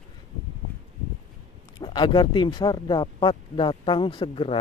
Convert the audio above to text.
Agar tim SAR dapat datang segera.